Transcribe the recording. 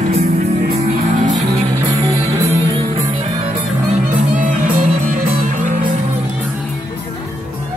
(no speech)